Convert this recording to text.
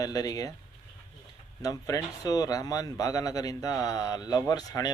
ಎಲ್ಲರಿಗೆ. ನಮ್ಮ friends Rahman ಭಾಗನಗರಿಂದ lovers ಹಣೆ.